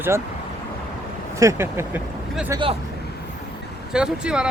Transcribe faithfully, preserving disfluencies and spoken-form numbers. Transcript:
전? 근데 제가 제가 솔직히 말하면.